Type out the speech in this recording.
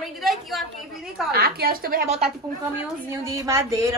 Bem direitinho aqui, viu, Nicole? Aqui a gente também vai botar tipo um caminhãozinho de madeira.